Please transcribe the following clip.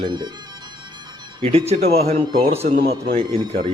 ഇടിച്ചിട്ട വാഹനം ടോറസ് എന്ന് മാത്രമേ എനിക്കറിയൂ.